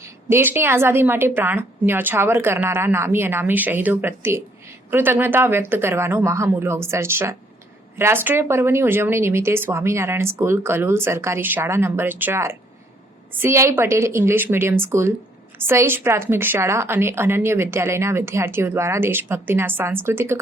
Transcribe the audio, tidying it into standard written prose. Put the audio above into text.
દેશની આઝાદી માટે પ્રાણ ન્યોછાવર કરનારા નામી અનામી શહીદો પ્રત્યે કૃતજ્ઞતા વ્યક્ત કરવાનો મહામૂલો અવસર છે. રાષ્ટ્રીય પર્વની ઉજવણી નિમિત્તે સ્વામિનારાયણ સ્કૂલ કલોલ, સરકારી શાળા number 4, CI Patel English medium school, સઈશ પ્રાથમિક શાળા અને અનન્ય વિદ્યાલયના વિદ્યાર્થીઓ દ્વારા દેશભક્તિના સાંસ્કૃતિક.